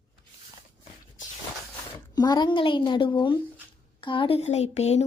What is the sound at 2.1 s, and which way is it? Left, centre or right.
Speech, centre.